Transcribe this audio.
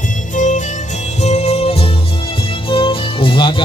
Uwaga.